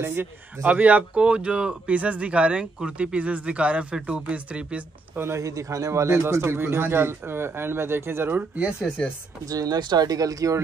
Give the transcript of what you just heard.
अभी आपको जो पीसेस दिखा रहे हैं, कुर्ती पीसेस दिखा रहे हैं, फिर 2 पीस 3 पीस दोनों ही दिखाने वाले हैं दोस्तों। वीडियो के एंड में देखें जरूर। Yes yes yes जी। नेक्स्ट आर्टिकल की ओर।